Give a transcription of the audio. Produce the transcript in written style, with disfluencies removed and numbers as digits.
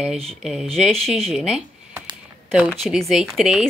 GXG, né? Então, eu utilizei 3.